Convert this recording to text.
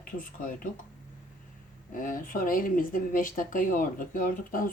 Tuz koyduk. Sonra elimizde bir 5 dakika yoğurduk. Yoğurduktan